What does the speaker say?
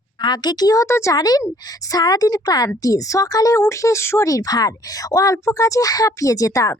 আগে কি হতো জানেন? সারাদিন ক্লান্তি, সকালে উঠলে শরীর ভার, অল্প কাজে হাঁপিয়ে যেতাম।